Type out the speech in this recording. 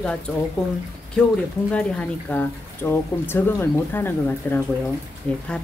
조금 겨울에 분갈이 하니까 조금 적응을 못하는 것 같더라고요. 예, 밥.